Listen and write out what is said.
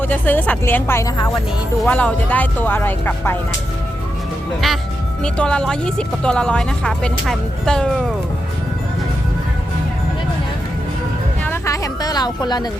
จะซื้อสัตว์เลี้ยงไปนะคะ วันนี้ดูว่าเราจะได้ตัวอะไรกลับไปนะ อ่ะ มีตัวละ 120 กับตัวละ100นะคะ เป็นแฮมสเตอร์ แล้วนะคะแฮมสเตอร์เราคนละหนึ่ง